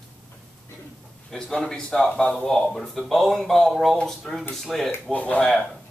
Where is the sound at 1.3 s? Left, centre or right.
Centre.